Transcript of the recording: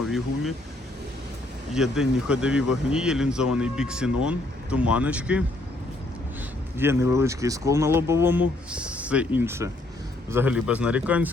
Новій гумі. Є денні ходові вогні, є лінзований біксенон, туманочки. Є невеличкий скол на лобовому, все інше взагалі без нарікань.